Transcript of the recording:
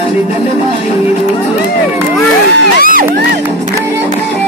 Dalwai.